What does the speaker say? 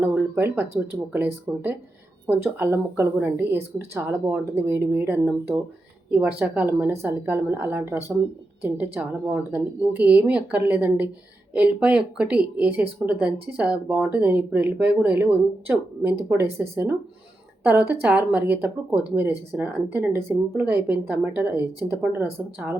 ఉల్లిపాయలు, పచ్చిమిర్చి ముక్కలు వేసుకుంటే, కొంచెం అల్లం ముక్కలు కూడా అండి వేసుకుంటే చాలా బాగుంటుంది. వేడి వేడి అన్నంతో ఈ వర్షాకాలమైన చలికాలమైన అలాంటి రసం తింటే చాలా బాగుంటుందండి. ఇంకేమీ అక్కర్లేదండి. ఎల్లిపాయ ఒక్కటి వేసేసుకుంటే దంచి బాగుంటుంది. నేను ఇప్పుడు ఎల్లిపాయ కూడా వెళ్ళి కొంచెం మెంతిపొడి వేసేసాను. తర్వాత చారు మరిగేటప్పుడు కొత్తిమీర వేసేసాను. అంతేనండి, సింపుల్గా అయిపోయింది టమాటా చింతపండు రసం చాలా.